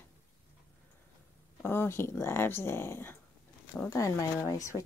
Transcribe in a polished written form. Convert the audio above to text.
Oh, he loves it. Hold on, Milo. I switch.